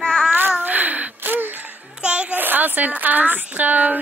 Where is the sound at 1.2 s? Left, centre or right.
Right.